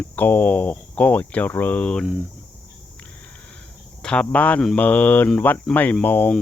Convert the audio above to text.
ก่อก็เจริญ ถ้าบ้านเมินวัดไม่มอง